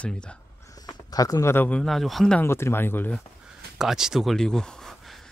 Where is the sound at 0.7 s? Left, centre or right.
Left.